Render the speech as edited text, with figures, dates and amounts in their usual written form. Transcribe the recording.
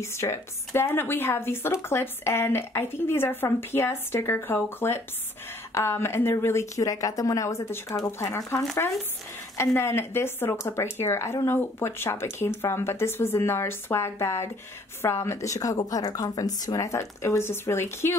Strips. Then we have these little clips, and I think these are from Pia Sticker Co. Clips, and they're really cute. I got them when I was at the Chicago Planner Conference. And then this little clip right here, I don't know what shop it came from, but this was in our swag bag from the Chicago Planner Conference too, and I thought it was just really cute.